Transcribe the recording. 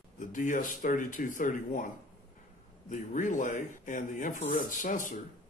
The DS3231, the relay and the infrared sensor.